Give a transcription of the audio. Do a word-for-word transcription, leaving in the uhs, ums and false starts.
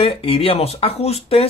Iríamos a ajustes.